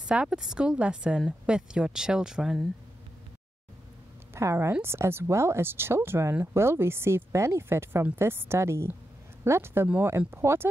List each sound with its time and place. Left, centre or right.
0.0 s speech: centre
4.3 s a woman's voice: right